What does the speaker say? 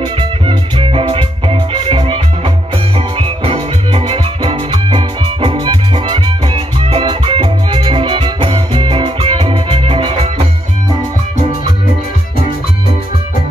(no speech)